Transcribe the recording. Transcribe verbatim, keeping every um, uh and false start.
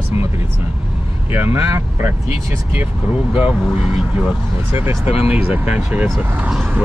Смотрится. И она практически в круговую идет. Вот с этой стороны и заканчивается.